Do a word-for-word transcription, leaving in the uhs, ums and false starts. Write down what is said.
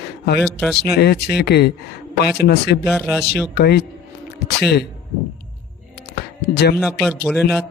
હવે પ્રશ્ન એ છે કે પાંચ નસીબદાર રાશિઓ કઈ છે જેમના પર ભોલેનાથ.